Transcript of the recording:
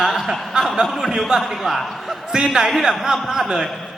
อ้าวน้องนุ่นนิวบ้างดีกว่า ซีนไหนที่แบบห้ามพลาดเลย